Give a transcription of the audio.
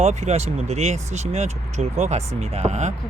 필요하신 분들이 쓰시면 좋을 것 같습니다.